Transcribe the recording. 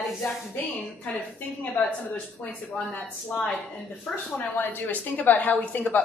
Exact vein, kind of thinking about some of those points that were on that slide. And the first one I want to do is think about how we think about